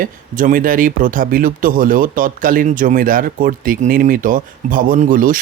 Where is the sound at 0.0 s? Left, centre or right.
Right.